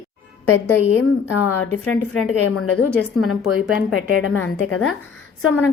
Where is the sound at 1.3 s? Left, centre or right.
Left.